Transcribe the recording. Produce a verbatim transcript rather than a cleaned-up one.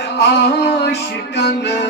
आशिकन।